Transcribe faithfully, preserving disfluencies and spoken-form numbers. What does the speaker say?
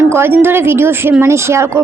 কয়েকদিন ধরে ভিডিও মানে শেয়ার করব।